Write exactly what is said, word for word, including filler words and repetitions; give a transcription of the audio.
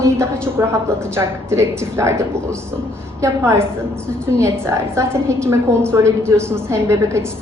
Daha çok rahatlatacak direktiflerde bulunsun. Yaparsın, sütün yeter. Zaten hekime kontrole gidiyorsunuz hem bebek açısından.